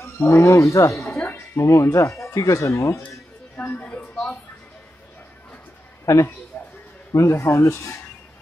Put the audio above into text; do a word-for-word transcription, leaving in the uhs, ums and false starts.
मोमो हुन्छ? मोमो हुन्छ? के के छ मोमो खाने? हुन्छ, आउनुहोस्।